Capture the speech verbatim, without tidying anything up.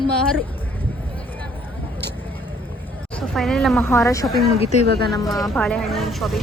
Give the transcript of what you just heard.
ಮಾರು. So finally ನಮ್ಮ ಹಾರ ಶಾಪಿಂಗ್ ಮುಗೀತು. ಇವಾಗ ನಮ್ಮ ಬಾಳೆಹಣ್ಣಿನ ಶಾಪಿಂಗ್.